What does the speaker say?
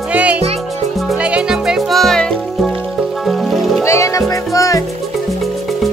Hey! Player number 4. Player number 4.